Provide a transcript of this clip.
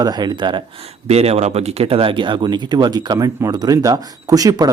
ಹೇಳಿದ್ದಾರೆ. ಬೇರೆಯವರ ಬಗ್ಗೆ ಕೆಟ್ಟದಾಗಿ ಹಾಗೂ ನೆಗೆಟಿವ್ ಆಗಿ ಕಮೆಂಟ್ ಮಾಡೋದ್ರಿಂದ ಖುಷಿ.